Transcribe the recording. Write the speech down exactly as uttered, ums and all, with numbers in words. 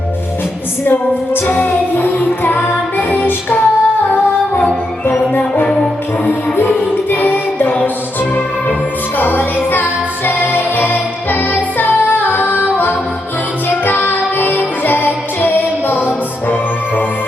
Znowu Cię witamy, szkoło, bo nauki nigdy dość. W szkole zawsze jest wesoło i ciekawych rzeczy moc.